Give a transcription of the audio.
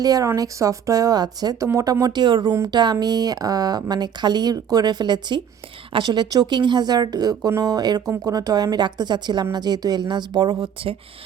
আর অনেক সফটওয়্যারও আছে। তো মোটামুটি ওর রুমটা আমি মানে খালি করে ফেলেছি। আসলে চোকিং হ্যাজার্ড কোনো এরকম কোনো টয় আমি রাখতে চাচ্ছিলাম না, যেহেতু এলনাজ বড় হচ্ছে।